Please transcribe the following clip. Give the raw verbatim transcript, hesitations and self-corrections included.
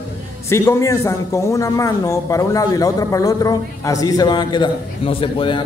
Si comienzan con una mano para un lado y la otra para el otro, así se van a quedar. No se pueden.